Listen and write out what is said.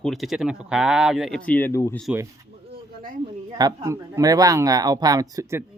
พูดเช็ดๆให้มันขาวๆจะได้ FC ได้ดูสวย มื้ออื่นก็ได้มื้อนี้ ๆครับ ไม่ได้ว่างอ่ะเอาผ้ามาเช็ด